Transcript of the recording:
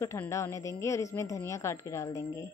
तो ठंडा होने देंगे और इसमें धनिया काट के डाल देंगे।